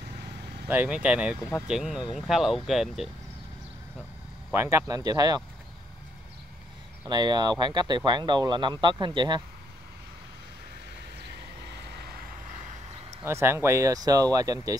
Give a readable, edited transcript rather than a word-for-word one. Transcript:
Đây mấy cây này cũng phát triển cũng khá là ok anh chị. Khoảng cách này anh chị thấy không? Cái này khoảng cách thì khoảng đâu là 5 tấc anh chị ha. Nó sáng quay sơ qua cho anh chị.